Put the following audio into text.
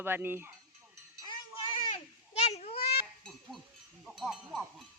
บัดนี้ ยันว่า พุ่นพุ่นก็คอกหัวพุ่น